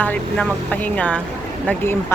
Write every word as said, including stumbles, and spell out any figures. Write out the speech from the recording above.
Halip na magpahinga, nag-iimpake.